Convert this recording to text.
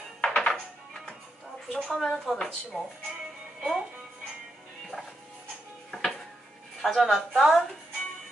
부족하면 더 넣지 뭐. 또 다져놨던.